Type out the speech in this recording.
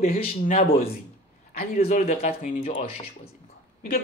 بهش نبازی. علیرضا رو دقت کنین، اینجا A6 بازی می‌کنه. می‌گه.